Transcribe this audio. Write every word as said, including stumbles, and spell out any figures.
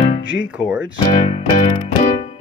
G chords.